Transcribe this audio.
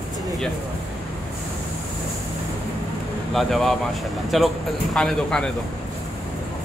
ये लाजवाब माशाल्लाह। चलो खाने दो, खाने दो।